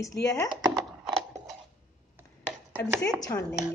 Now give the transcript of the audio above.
Piece लिया है। अब इसे छान लेंगे।